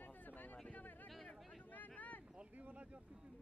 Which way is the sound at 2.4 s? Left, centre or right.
Right.